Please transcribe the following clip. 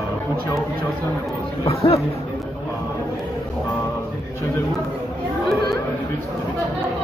Učil jsem, nebo studoval jsem a ČZU, Libic.